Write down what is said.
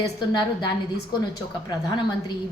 చేస్తున్నారు. దాన్ని తీసుకొని వచ్చి ఒక ప్రధానమంత్రి.